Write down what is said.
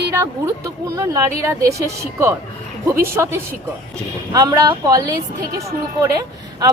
নারীরা গুরুত্বপূর্ণ, নারীরা দেশের শিকড়, ভবিষ্যতের শিকড়। আমরা কলেজ থেকে শুরু করে।